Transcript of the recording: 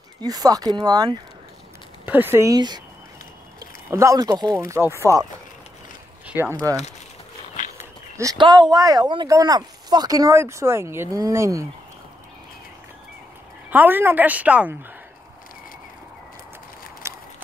You fucking run. Pussies. Oh, that one's got horns. Oh, fuck. Shit, I'm going. Just go away. I want to go on that fucking rope swing, you nin. How did you not get stung?